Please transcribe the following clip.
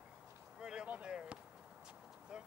Already up in there.